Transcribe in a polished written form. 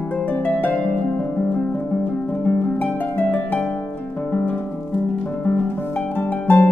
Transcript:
(no speech)